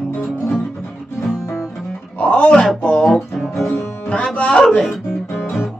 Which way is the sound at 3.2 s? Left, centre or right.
Centre.